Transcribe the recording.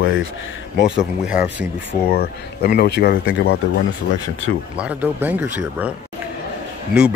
Most of them we have seen before. Let me know what you guys think about the running selection too. A lot of dope bangers here, bro. New.